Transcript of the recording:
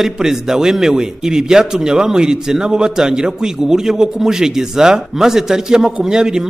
Ari perezida wemewe. Ibi byatumye abamuhiritse nabo batangira kwiga uburyo bwo kumujegeza, maze tariki ya 20.